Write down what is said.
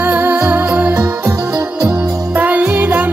ไตดำ